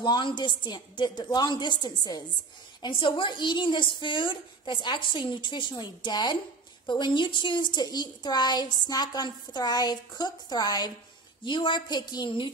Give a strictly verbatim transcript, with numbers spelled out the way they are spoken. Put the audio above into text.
Long distance, long distances. And so we're eating this food that's actually nutritionally dead. But when you choose to eat Thrive, snack on Thrive, cook Thrive, you are picking